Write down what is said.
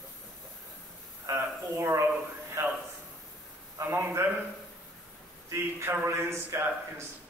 Oral health. Among them, the Karolinska.